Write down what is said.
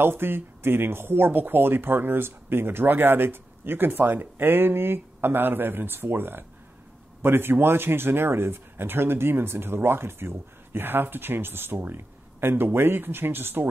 Healthy, dating horrible quality partners, being a drug addict. You can find any amount of evidence for that. But if you want to change the narrative and turn the demons into the rocket fuel, you have to change the story. And the way you can change the story